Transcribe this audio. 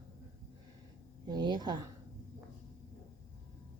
อย่างนี้ค่ะ